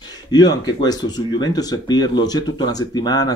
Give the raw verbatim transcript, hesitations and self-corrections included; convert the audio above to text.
Io anche questo su Juventus e Pirlo, c'è tutta una settimana.